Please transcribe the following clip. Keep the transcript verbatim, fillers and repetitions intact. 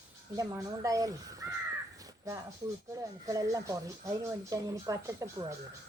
ഇതിന്റെ മണമുണ്ടായാലേ പുഴുക്കളും അണുക്കളെല്ലാം കുറയും. അതിന് വേണ്ടിയിട്ടാണ് ഞാൻ ഈ പച്ചച്ചപ്പ് വാരിയത്.